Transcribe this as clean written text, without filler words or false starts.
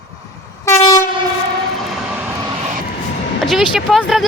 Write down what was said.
Oczywiście pozdro.